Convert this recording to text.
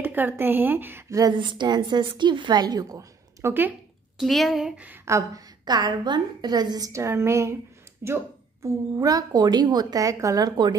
करते हैं रेजिस्टेंसेस की वैल्यू को। ओके, क्लियर है। अब कार्बन रजिस्टर में जो पूरा कोडिंग होता है, कलर कोडिंग।